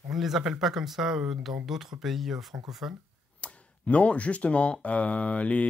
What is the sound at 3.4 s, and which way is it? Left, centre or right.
A man's voice, left.